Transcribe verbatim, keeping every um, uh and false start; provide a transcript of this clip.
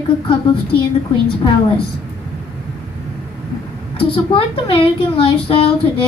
A cup of tea in the Queen's Palace. To support the American lifestyle today,